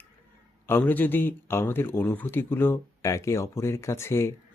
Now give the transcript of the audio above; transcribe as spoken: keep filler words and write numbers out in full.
আমরা যদি আমাদের অনুভূতিগুলো একে অপরের কাছে।